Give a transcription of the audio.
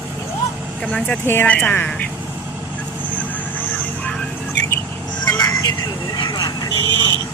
กำลังจะเทแล้วจ้า กำลังจะถึงสถานี